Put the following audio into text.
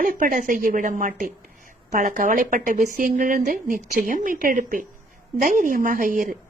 கவலைப்பட செய்ய விட மாட்டேன். பல கவலைப்பட்ட விஷயங்களிலிருந்து நிச்சயம் மீட்டெடுப்பேன். தைரியமாக இரு.